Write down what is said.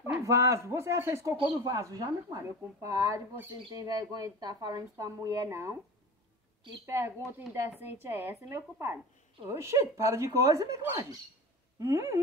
Um vaso. Você já fez cocô no vaso já, minha comadre? Meu compadre, você não tem vergonha de estar falando isso pra mulher, não? Que pergunta indecente é essa, meu compadre? Oxi, para de coisa, minha comadre.